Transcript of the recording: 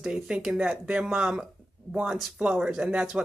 Day, thinking that their mom wants flowers and that's what